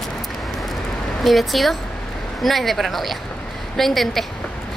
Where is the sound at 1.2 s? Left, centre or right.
Centre.